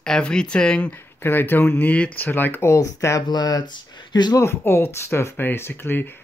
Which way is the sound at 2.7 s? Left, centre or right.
Left.